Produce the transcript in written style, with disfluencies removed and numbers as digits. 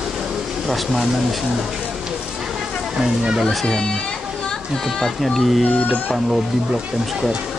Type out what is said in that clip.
Prasmanan di sini. Nah, ini ada lesehannya. Ini tepatnya di depan lobi Blok M Square.